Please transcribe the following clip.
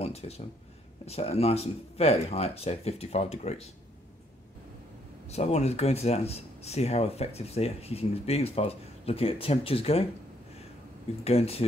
Want to, so it's at a nice and fairly high, say 55 degrees. So I wanted to go into that and see how effective the heating is being as far as looking at temperatures going. We can go into